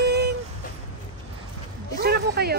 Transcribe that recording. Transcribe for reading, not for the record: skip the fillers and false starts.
Picture ko kayo.